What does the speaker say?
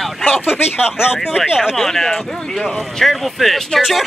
Helping me out. Helping me out. Come on now. Here we go. Charitable fish. Charitable.